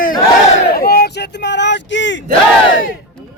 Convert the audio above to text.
अमोघ सिद्ध महाराज की।